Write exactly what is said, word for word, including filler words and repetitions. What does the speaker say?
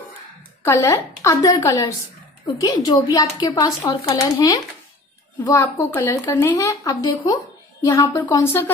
colour other colours. Okay, जो भी आपके पास और कलर हैं वो आपको कलर करने हैं। अब देखो यहाँ पर कौन सा।